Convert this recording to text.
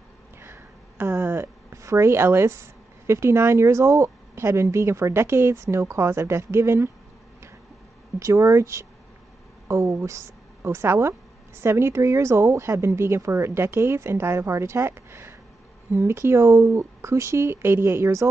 Frey Ellis, 59 years old, had been vegan for decades, no cause of death given. George Osawa, 73 years old, had been vegan for decades and died of heart attack. Mikio Kushi, 88 years old,